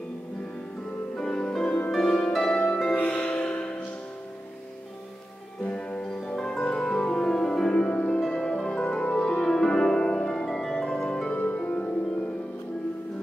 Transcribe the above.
(no speech)